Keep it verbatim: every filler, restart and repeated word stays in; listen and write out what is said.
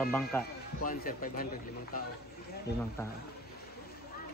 Bangka? Kuan sir, five hundred, limang tao. Limang tao.